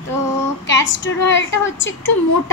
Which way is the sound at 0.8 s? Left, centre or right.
Left.